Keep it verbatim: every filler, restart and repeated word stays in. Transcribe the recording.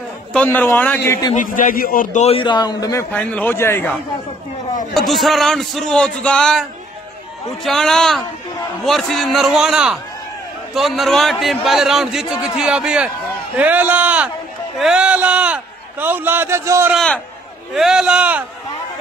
तो नरवाना की टीम जीत जाएगी और दो ही राउंड में फाइनल हो जाएगा। तो दूसरा राउंड शुरू हो चुका है, उचाना वर्सेस नरवाना। तो नरवाना टीम पहले राउंड जीत चुकी थी। अभी एला एला तो ला दे जोर है एला।